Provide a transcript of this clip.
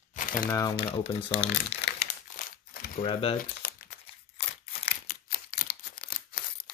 And now I'm going to open some grab bags.